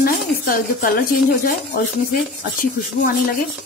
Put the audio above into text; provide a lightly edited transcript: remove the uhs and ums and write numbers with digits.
इसका जो colour change हो जाए और इसमें से अच्छी खुशबू आने लगे।